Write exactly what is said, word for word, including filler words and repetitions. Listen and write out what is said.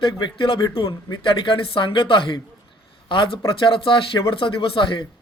प्रत्येक व्यक्तीला भेटून मी त्या ठिकाणी सांगत आहे. आज प्रचाराचा शेवटचा दिवस आहे.